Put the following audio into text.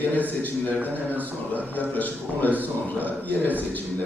Genel seçimlerden hemen sonra, yaklaşık 10 ay sonra yerel seçimler.